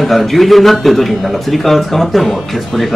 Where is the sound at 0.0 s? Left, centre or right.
Centre.